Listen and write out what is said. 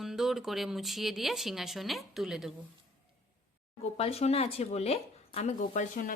সুন্দর করে মুছিয়ে দিয়ে সিংহাসনে তুলে দেবো। গোপাল সোনা আছে বলে আমি গোপাল সোনা।